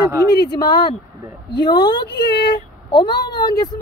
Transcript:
비밀이지만 네. 여기에 어마어마한 게.